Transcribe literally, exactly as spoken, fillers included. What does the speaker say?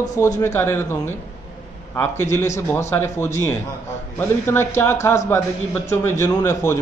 फौज में कार्यरत होंगे? आपके जिले से बहुत सारे फौजी हैं। हाँ, काफी। मतलब इतना क्या खास बात है कि बच्चों में जुनून है फौज?